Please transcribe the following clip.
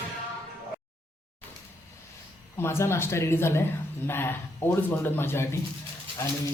माझा नाश्ता रेडी झाला आहे. ओट्स बनवलेत माझ्यासाठी आणि.